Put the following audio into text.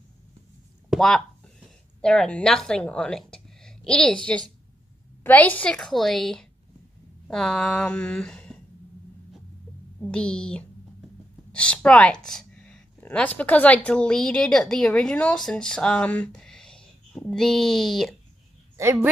What? There are nothing on it. It is just basically the sprites. That's because I deleted the original since the